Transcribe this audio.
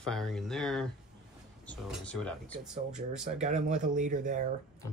Firing in there. So we'll see what happens. Good soldiers. I've got him with a leader there.